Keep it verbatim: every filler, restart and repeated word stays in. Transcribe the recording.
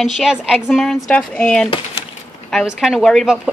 And she has eczema and stuff, and I was kind of worried about putting